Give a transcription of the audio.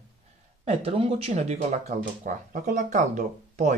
Mettere un goccino di colla a caldo qua. La colla a caldo poi